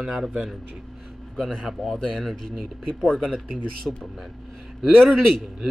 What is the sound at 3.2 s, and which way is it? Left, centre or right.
Speech, centre.